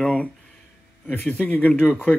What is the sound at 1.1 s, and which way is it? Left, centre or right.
Speech, left.